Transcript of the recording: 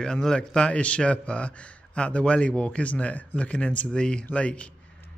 And look, that is Sherpa at the Welly Walk, isn't it? Looking into the lake.